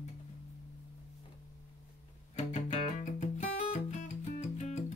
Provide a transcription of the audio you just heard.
(no speech)